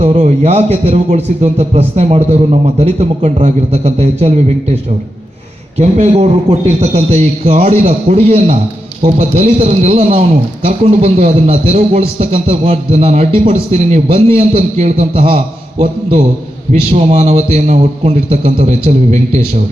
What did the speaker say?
ಅವರು ಯಾಕೆ ತೆರವುಗೊಳಿಸಿದ್ದು ಅಂತ ಪ್ರಶ್ನೆ ಮಾಡಿದವರು ನಮ್ಮ ದಲಿತ ಮುಖಂಡರಾಗಿರ್ತಕ್ಕಂಥ HLV Venkatesh ಅವರು. ಕೆಂಪೇಗೌಡರು ಕೊಟ್ಟಿರ್ತಕ್ಕಂಥ ಈ ಕಾಡಿನ ಕೊಡುಗೆಯನ್ನು ಒಬ್ಬ ದಲಿತರನ್ನೆಲ್ಲ ನಾನು ಕರ್ಕೊಂಡು ಬಂದು ಅದನ್ನು ತೆರವುಗೊಳಿಸ್ತಕ್ಕಂಥ ನಾನು ಅಡ್ಡಿಪಡಿಸ್ತೀನಿ, ನೀವು ಬನ್ನಿ ಅಂತ ಕೇಳಿದಂತಹ ಒಂದು ವಿಶ್ವ ಮಾನವತೆಯನ್ನು ಒಟ್ಕೊಂಡಿರ್ತಕ್ಕಂಥವ್ರು HLV Venkatesh ಅವರು.